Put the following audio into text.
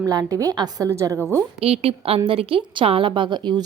లాంటివి అస్సలు జరగవు. ఈ టిప్ అందరికీ చాలా బాగా యూజ్.